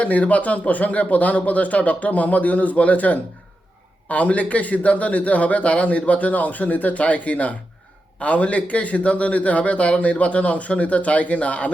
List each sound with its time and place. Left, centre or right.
0.0 s a man's voice: left